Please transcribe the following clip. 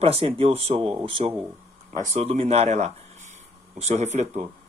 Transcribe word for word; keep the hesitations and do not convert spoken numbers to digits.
Para acender o seu, o seu, a sua luminária lá, o seu refletor.